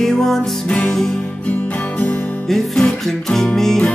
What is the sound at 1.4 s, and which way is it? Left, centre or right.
Music, left.